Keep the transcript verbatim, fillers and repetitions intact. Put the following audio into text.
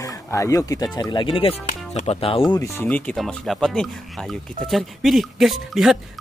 Ayo kita cari lagi nih guys. Siapa tahu di sini kita masih dapat nih. Ayo kita cari. Widih guys, lihat.